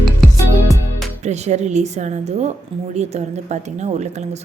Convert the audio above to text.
Pressure release ஆனதும் மூடியை திறந்து பார்த்திங்கன்னா உருளைக்கிழங்கு.